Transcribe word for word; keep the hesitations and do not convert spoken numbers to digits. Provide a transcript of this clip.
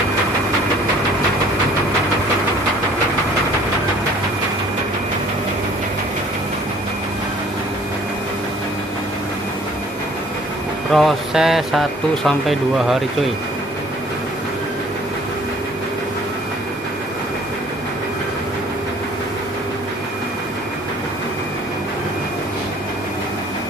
Proses satu sampai dua hari cuy.